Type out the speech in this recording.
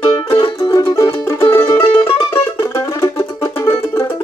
(no speech)